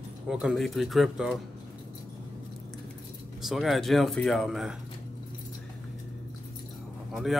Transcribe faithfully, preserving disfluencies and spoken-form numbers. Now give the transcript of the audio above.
Welcome to E three Crypto. So I got a gem for y'all, man. I know y'all.